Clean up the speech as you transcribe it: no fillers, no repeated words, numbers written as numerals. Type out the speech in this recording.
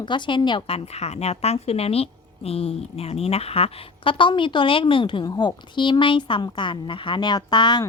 ก็เช่นเดียวกันค่ะ แนวตั้งคือแนวนี้ นี่แนวนี้นะคะ ก็ต้องมีตัวเลข1ถึง6ที่ไม่ซ้ำกันนะคะ แนวตั้ง